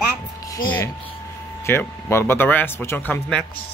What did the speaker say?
That's big. Okay. Okay, what about the rest? Which one comes next?